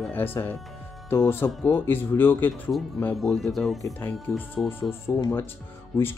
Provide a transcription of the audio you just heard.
ऐसा है। तो सबको इस वीडियो के थ्रू मैं बोल देता हूँ कि thank you so so so much. Wish.